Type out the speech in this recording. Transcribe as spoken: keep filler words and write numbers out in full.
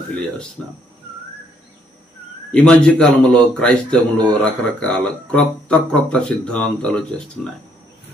తెలియజేస్తున్నాను. ఈ మధ్య కాలంలో క్రైస్తవంలో రకరకాల క్రొత్త క్రొత్త సిద్ధాంతాలు చేస్తున్నాయి.